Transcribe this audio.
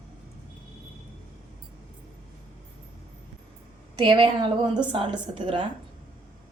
தேவையான அளவு வந்து சால்ட்டு சேர்த்துக்கிறேன்.